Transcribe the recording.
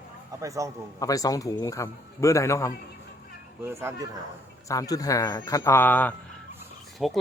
เอาไปสองถุง เอาไปสองถุงครับ เบอร์ใดเนาะครับ เบอร์ 3.5 3.5 คัน 6